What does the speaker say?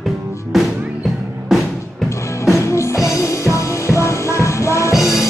In the state, nothing but my blood.